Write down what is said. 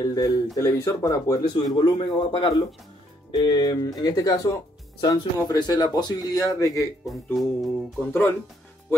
El del televisor para poderle subir volumen o apagarlo. En este caso, Samsung ofrece la posibilidad de que con tu control